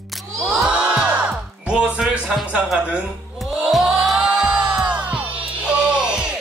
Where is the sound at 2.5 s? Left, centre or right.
Centre.